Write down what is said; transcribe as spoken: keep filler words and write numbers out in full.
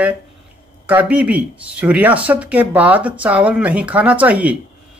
कभी भी सूर्यास्त के बाद चावल नहीं खाना चाहिए।